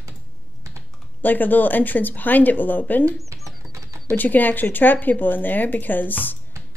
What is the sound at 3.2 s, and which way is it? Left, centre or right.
Bird, right.